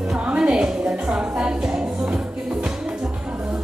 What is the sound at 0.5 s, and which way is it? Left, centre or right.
Music, centre.